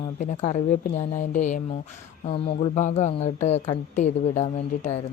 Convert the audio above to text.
പിന്നെ കറിവേപ്പ് ഞാൻ അതിന്റെ മുകൾ ഭാഗം അങ്ങോട്ട് കട്ട് ചെയ്ത് വിടാൻ വേണ്ടിയിട്ടായിരുന്നു.